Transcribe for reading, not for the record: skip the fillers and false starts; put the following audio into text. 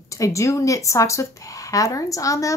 I do knit socks with patterns on them.